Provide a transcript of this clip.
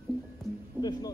If not.